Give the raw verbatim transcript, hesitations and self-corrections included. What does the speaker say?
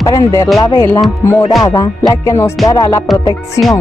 Prender la vela morada, la que nos dará la protección.